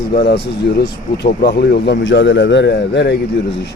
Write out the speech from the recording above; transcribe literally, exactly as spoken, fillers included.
Belasız diyoruz. Bu topraklı yolda mücadele vere vere gidiyoruz.